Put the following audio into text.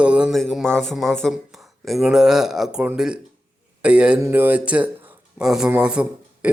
തുക നിങ്ങൾക്ക് മാസം മാസം നിങ്ങളുടെ അക്കൗണ്ടിൽ 5000 രൂപ വെച്ച് മാസം മാസം.